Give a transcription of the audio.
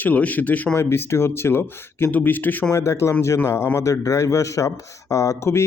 ছিল, শীতের সময় বৃষ্টি হচ্ছিল, কিন্তু বৃষ্টির সময় দেখলাম যে না, আমাদের ড্রাইভার সাহেব খুবই।